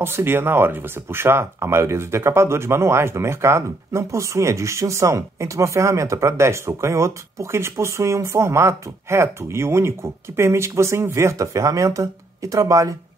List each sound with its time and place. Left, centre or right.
0.0 s speech: right